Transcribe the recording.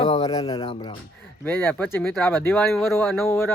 નવા વરાના રામ રામ. 2025 મિત્રો, આપણે દિવાળી વર નવું વર.